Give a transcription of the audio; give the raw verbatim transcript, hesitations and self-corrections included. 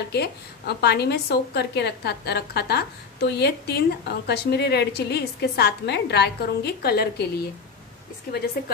के पानी में सोक करके रखा रखा था। तो ये तीन कश्मीरी रेड चिली इसके साथ में ड्राई करूंगी कलर के लिए, इसकी वजह से।